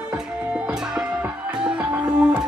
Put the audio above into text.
(no speech)